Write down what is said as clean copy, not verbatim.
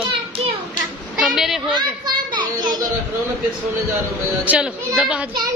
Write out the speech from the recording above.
हाँ, मेरे हो गए। रख रहा हूँ ना, फिर सोने जा रहा हूँ मैं। चलो दबा दो।